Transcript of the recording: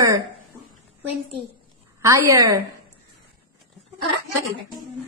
20. Higher.